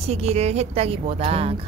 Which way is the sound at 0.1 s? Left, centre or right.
Right.